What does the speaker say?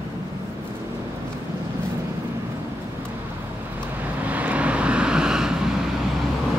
(no speech)